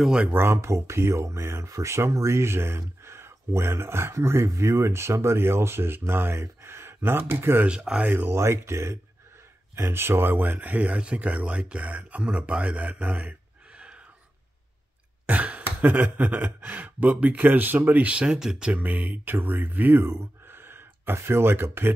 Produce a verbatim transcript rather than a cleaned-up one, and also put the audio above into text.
Feel like Ron Popeil, man. For some reason, when I'm reviewing somebody else's knife, not because I liked it, and so I went, hey, I think I like that. I'm going to buy that knife. But because somebody sent it to me to review, I feel like a pit.